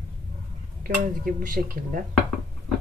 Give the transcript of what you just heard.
Gördüğünüz gibi bu şekilde.